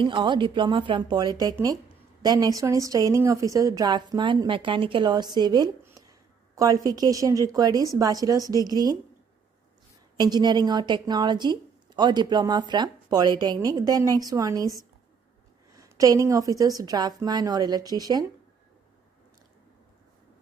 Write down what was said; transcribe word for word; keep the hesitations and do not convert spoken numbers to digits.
Or diploma from polytechnic. Then next one is training officer, draftsman, mechanical or civil. Qualification required is bachelor's degree in engineering or technology or diploma from polytechnic. Then next one is training officers, draftsman or electrician.